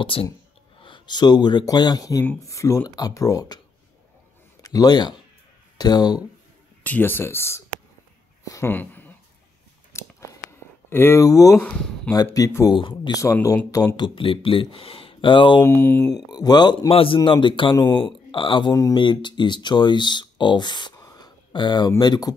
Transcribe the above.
So we require him flown abroad. Lawyer tell DSS. Ewo, my people, this one don't turn to play play. Well, Mazi Nnamdi Kanu haven't made his choice of medical.